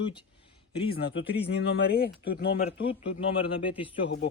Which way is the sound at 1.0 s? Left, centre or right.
Left.